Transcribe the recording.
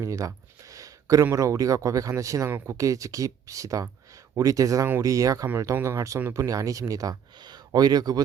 그러므로 우리가 고백하는 신앙을 굳게 지킵시다. 우리 대제사장은 우리 연약함을 동정할 수 없는 분이 아니십니다. 오히려 그분.